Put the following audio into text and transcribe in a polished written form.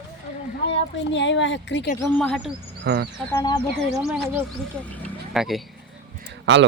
ભાઈ, આપણે અહીંયા આવ્યા છે ક્રિકેટ રમવા હાટું. અટાણે આ બધું રમે છે જો ક્રિકેટ. નાખી. હાલો.